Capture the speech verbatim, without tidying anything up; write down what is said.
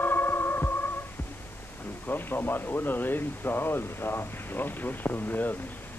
Nun kommt noch mal ohne Regen zu Hause. Ja, das wird schon werden.